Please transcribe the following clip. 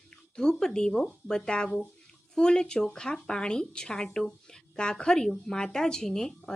ધૂપ દીવો બતાવો, ફૂલ ચોખા પાણી છાંટો, કાખરિયું માતાજીને.